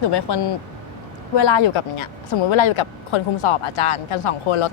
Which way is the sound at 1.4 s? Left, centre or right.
Left.